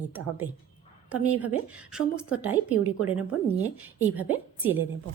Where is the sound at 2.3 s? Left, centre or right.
Right.